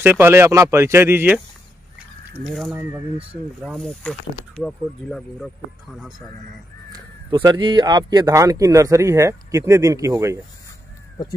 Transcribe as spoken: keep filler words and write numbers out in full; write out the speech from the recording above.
सबसे पहले अपना परिचय दीजिए। मेरा नाम रविंद्र सिंह, ग्राम और पोस्ट बिठुआ, जिला गोरखपुर, थाना सागना। तो सर जी, आपके धान की नर्सरी है, कितने दिन की हो गई है?